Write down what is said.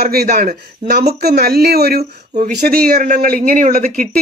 ഇതാണ്. നമുക്ക് നല്ലൊരു വിശദീകരണങ്ങൾ ഇങ്ങനെയുള്ളത് കിട്ടി.